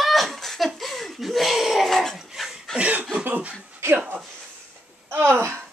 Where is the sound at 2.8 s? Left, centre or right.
Right.